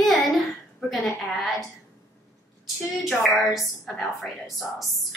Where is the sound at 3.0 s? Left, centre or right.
Centre.